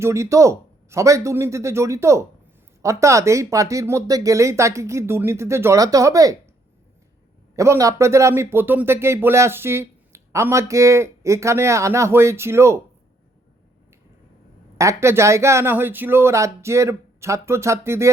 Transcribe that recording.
জড়িত, সবাই দুর্নীতিতে জড়িত। অর্থাৎ এই পার্টির মধ্যে গেলেই তাকে কি দুর্নীতিতে জড়াতে হবে? এবং আপনাদের আমি প্রথম থেকেই বলে আসছি, আমাকে এখানে আনা হয়েছিল, একটা জায়গায় আনা হয়েছিল রাজ্যের ছাত্রছাত্রীদের।